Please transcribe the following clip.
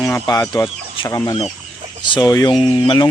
Mga pato at saka manok. So yung manok.